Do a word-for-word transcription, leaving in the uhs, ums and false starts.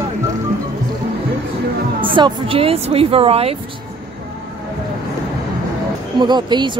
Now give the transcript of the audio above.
Selfridges, we've arrived. And we've got these.